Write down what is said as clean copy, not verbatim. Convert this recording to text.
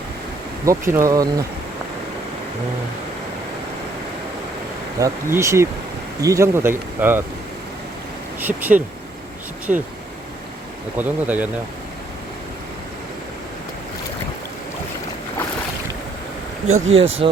높이는 약 22 정도 17, 그 정도 되겠네요. 여기에서.